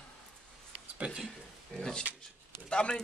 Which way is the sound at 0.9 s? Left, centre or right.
Right.